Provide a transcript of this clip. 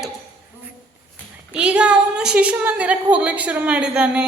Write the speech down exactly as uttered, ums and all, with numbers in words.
ಈಗ ಅವನು ಶಿಶು ಮಂದಿರಕ್ಕೆ ಹೋಗ್ಲಿಕ್ಕೆ ಶುರು ಮಾಡಿದ್ದಾನೆ.